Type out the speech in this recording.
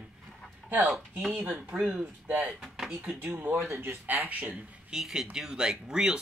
Hell, he even proved that he could do more than just action. He could do, like, real